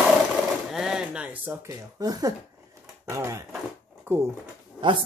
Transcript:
And nice, okay. Alright, cool. That's